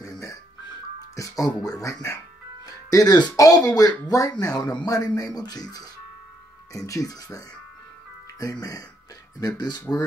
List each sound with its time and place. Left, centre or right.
0.0 s music: left
1.1 s speech: left
2.6 s music: left
3.3 s speech: left
6.9 s speech: left
8.4 s speech: left